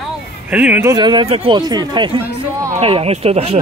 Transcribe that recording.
还是你们都只要在这过去，太阳会射到这。